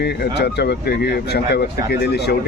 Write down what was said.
चर्चा व्यक्त, ही शंका व्यक्त केलेली शेवटी.